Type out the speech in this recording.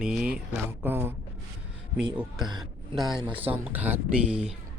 นี้เราก็ มีโอกาสได้มาซ่อมคลาส D.